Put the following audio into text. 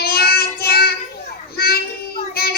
मान.